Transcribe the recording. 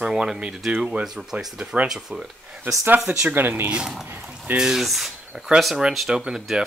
Wanted me to do was replace the differential fluid. The stuff that you're going to need is a crescent wrench to open the diff.